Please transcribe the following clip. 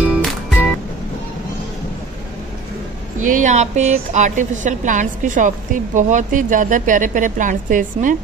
ये यहाँ पे एक आर्टिफिशियल प्लांट्स की शॉप थी, बहुत ही ज़्यादा प्यारे प्यारे प्लांट्स थे इसमें।